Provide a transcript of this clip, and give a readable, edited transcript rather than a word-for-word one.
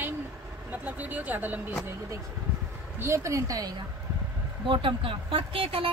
मतलब वीडियो ज़्यादा लंबी हो जाएगी। देखिए ये प्रिंट आएगा बॉटम का, पक्के कलर।